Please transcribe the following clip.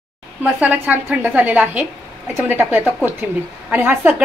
मसाला छान थंड झालेला आहे, याच्यामध्ये टाकूया आता कोथिंबीर आणि हा सगळा.